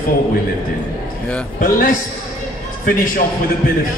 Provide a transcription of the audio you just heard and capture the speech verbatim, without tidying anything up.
Fort we lived in. Yeah. But let's finish off with a bit of